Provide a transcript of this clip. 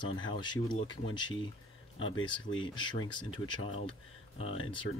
On how she would look when she basically shrinks into a child in certain